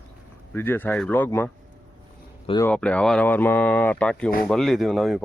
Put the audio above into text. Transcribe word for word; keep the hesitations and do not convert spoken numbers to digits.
બ્રિજેશ આહિર બ્લોગમાં. તો જો આપણે હવાર હવારમાં ટાંકી હું ભરી લીધી નવી.